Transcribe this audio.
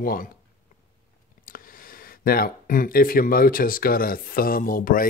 Now, if your motor's got a thermal break